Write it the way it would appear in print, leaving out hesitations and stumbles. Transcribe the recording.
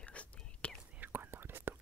Yo sé qué hacer cuando abres tu